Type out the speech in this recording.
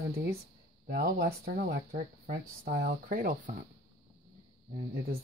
70s Bell Western Electric French style Cradlephone. And it is